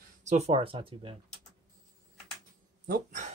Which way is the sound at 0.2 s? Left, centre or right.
Right.